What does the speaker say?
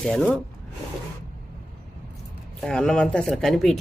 అన్నం అంతా అసలు.